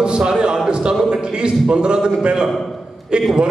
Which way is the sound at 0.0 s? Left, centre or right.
Right.